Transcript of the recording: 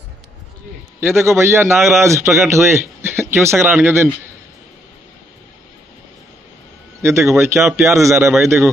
ये देखो भैया नागराज प्रकट हुए क्यों संक्रांत के दिन। ये देखो भाई क्या प्यार से जा रहा है भाई, देखो।